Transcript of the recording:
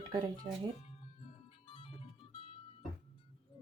करायचे आहेत.